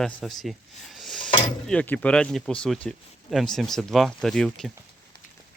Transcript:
Колеса всі. Як і передні, по суті, М72 тарілки.